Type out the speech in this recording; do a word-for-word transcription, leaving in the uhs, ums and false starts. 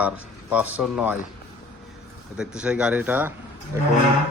পাঁচশো নয়। দেখতে সেই গাড়িটা এখন।